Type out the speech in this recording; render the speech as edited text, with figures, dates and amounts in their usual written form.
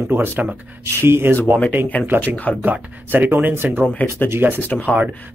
To her stomach. She is vomiting and clutching her gut. Serotonin syndrome hits the GI system hard.